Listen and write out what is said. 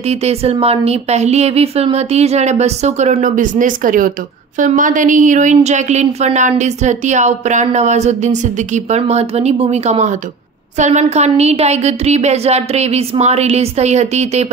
તે સલમાનની પહેલી એવી ફિલ્મ હતી જેણે 200 કરોડનો બિઝનેસ કર્યો હતો. ફિલ્મમાં તેની હિરોઈન જેકલિન ફર્નાન્ડિસ હતી. આ ઉપરાંત નવાઝુદ્દીન સિદ્દીકી પણ મહત્વની ભૂમિકામાં હતો. સલમાન ખાનની ટાઈગર 3 2023માં રિલીઝ થઈ હતી. તે